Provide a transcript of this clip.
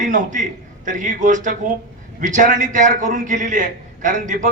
नव्हती, तर ही गोष्ट खूप विचारांनी तयार करून केलेली आहे, कारण दीपक.